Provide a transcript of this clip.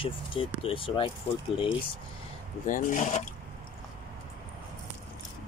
Shifted to its rightful place. Then.